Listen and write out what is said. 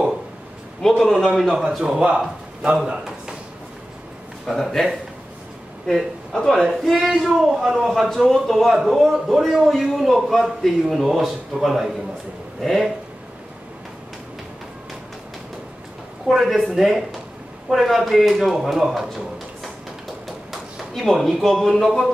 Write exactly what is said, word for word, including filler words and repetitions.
元の波の波長はラムダです。かね。で、あとはね、定常波の波長とはど、どれを言うのかっていうのを知っとかないといけませんよね。これですね。これが定常波の波長です。イモにこぶんのこと。